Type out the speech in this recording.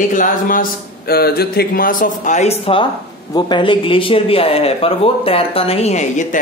एक लार्ज मास जो thick mass of ice था वो पहले ग्लेशियर भी आया है, पर वो तैरता नहीं है, ये।